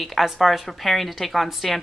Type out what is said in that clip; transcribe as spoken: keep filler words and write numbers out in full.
As far as preparing to take on Stanford.